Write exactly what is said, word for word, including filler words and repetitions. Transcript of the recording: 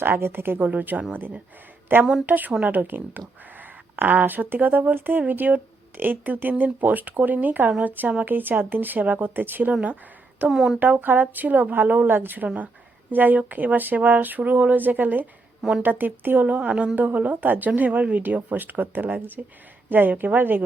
আগে থেকে গোলুর জন্মদিনের, তেমনটা শোনারও কিন্তু। আর সত্যি কথা বলতে ভিডিও এই দু তিন দিন পোস্ট করিনি, কারণ হচ্ছে আমাকে এই চার দিন সেবা করতে ছিল না, তো মনটাও খারাপ ছিল, ভালোও লাগছিল না। যাই হোক, এবার সেবা শুরু হলো যেকালে মনটা তৃপ্তি হলো, আনন্দ হলো, তার জন্য এবার ভিডিও পোস্ট করতে লাগছে। যাই হোক, এবার রেগুলার।